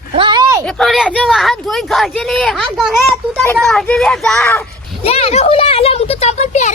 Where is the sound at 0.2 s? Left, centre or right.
Centre.